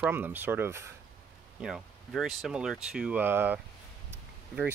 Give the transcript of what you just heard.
From them, sort of, you know, very similar to